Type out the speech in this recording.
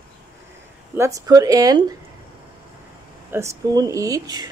Let's put in a spoon each.